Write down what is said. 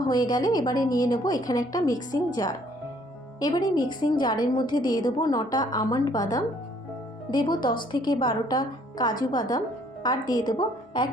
হয়ে গেলে এবারে নিয়ে নেব এখানে একটা মিক্সিং জার। এবারে মিক্সিং জারের মধ্যে দিয়ে দেবো 9টা আমন্ড বাদাম, দেবো 10 থেকে 12টা কাজু বাদাম, আর দিয়ে দেবো 1